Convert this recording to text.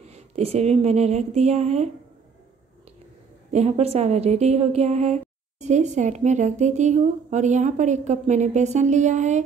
तो इसे भी मैंने रख दिया है। यहाँ पर सारा रेडी हो गया है। इसे साइड में रख देती हूँ। और यहाँ पर 1 कप मैंने बेसन लिया है।